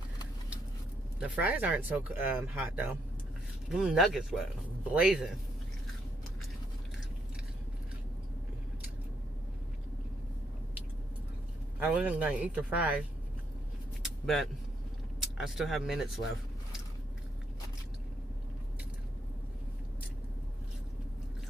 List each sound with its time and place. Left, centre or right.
1.2 s speech: centre
11.8 s speech: centre
14.0 s vehicle: centre
15.3 s speech: centre